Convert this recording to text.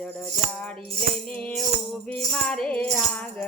જાડી લઈને ઊભી મારે આંગણે.